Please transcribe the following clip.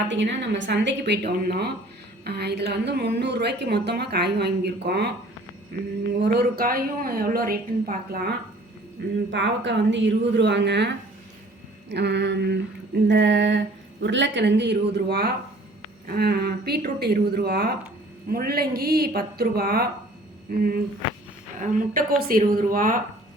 பார்த்தீங்கன்னா நம்ம சந்தைக்கு போயிட்டு வந்தோம். இதில் வந்து 300 ரூவாய்க்கு மொத்தமாக காய் வாங்கியிருக்கோம். ஒரு ஒரு காயும் எவ்வளோ ரேட்டுன்னு பார்க்கலாம். பாவக்காய் வந்து 20 ரூபாங்க. இந்த உருளைக்கிழங்கு 20 ரூபா, பீட்ரூட் 20 ரூபா, முள்ளங்கி 10 ரூபா, முட்டைக்கோஸ் 20 ரூபா.